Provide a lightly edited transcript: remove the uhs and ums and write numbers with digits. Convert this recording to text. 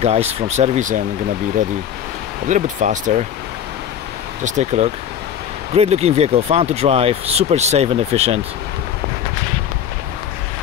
Guys from service and gonna be ready a little bit faster. Just take a look. Great looking vehicle, fun to drive, super safe and efficient.